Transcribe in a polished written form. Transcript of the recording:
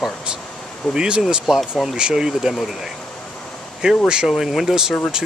Parts. We'll be using this platform to show you the demo today. Here we're showing Windows Server